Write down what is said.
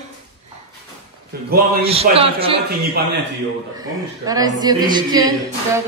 Главное не спать на кровати и не помять ее вот так, помнишь? Как розеточки. Да.